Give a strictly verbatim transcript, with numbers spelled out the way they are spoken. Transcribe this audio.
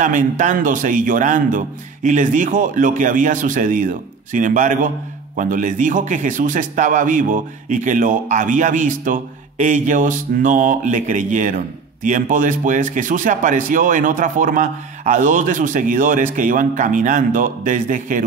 Lamentándose y llorando, y les dijo lo que había sucedido. Sin embargo, cuando les dijo que Jesús estaba vivo y que lo había visto, ellos no le creyeron. Tiempo después, Jesús se apareció en otra forma a dos de sus seguidores que iban caminando desde Jerusalén.